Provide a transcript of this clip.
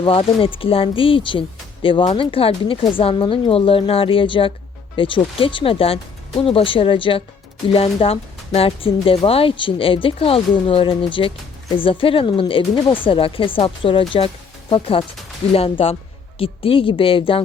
Deva'dan etkilendiği için Deva'nın kalbini kazanmanın yollarını arayacak ve çok geçmeden bunu başaracak. Gülendam, Mert'in Deva için evde kaldığını öğrenecek ve Zafer Hanım'ın evini basarak hesap soracak. Fakat Gülendam gittiği gibi evden